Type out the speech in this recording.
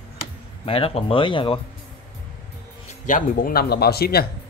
Máy rất là mới nha các bác. Giá 14 năm là bao ship nha.